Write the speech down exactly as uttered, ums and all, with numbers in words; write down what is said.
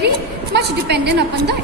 Much dependent upon the.